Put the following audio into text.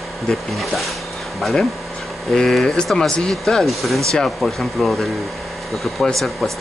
de pintar, ¿vale? Esta masillita, a diferencia, por ejemplo, de lo que puede ser pues